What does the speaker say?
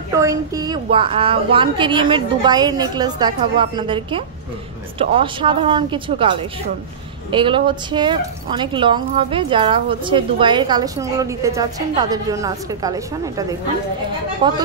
21 KDM এর দুবাইয়ের necklace দেখাবো আপনাদেরকে। অসাধারণ কিছু কালেকশন। এগুলো হচ্ছে অনেক লং হবে। যারা হচ্ছে দুবাইয়ের কালেকশনগুলো নিতে চাচ্ছেন তাদের জন্য আজকের কালেকশন। এটা দেখুন কত।